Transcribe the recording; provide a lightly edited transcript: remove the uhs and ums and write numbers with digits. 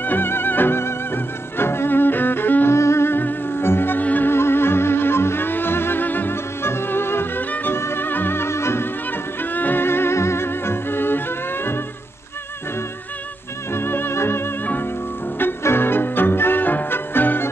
(no speech)